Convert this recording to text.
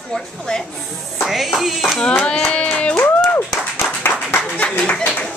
Fort Bliss. Hey! Hey, woo!